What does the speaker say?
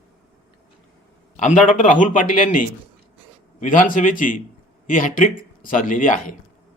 आमदार डॉक्टर राहुल पाटील यांनी विधानसभेची ही हॅट्रिक साधलेली आहे.